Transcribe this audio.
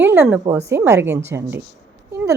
నీళ్లను పోసి మరిగించండి. ఇందులో.